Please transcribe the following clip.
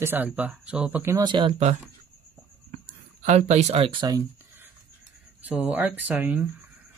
Is alpha. So, pag kinuha si alpha, alpha is arc sine. So, arc sine.